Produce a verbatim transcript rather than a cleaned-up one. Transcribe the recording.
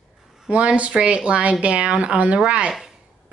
One straight line down on the right.